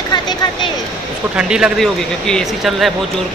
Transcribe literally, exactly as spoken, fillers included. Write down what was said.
खाते खाते। उसको ठंडी लग रही होगी क्योंकि एसी चल रहा है बहुत जोर।